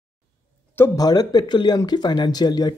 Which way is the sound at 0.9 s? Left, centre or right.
Left.